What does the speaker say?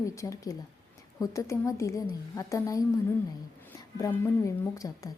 विचार केला. होतं तेव्हा दिलं नाही, आता नाही म्हणून नाही. ब्राह्मण विमुख जातात.